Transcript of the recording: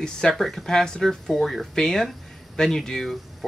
A separate capacitor for your fan than you do for